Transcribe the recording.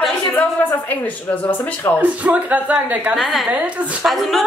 Wenn ich jetzt irgendwas auf Englisch oder sowas, dann bin ich raus. Ich wollte gerade sagen, der ganzen Welt ist schon. Also nur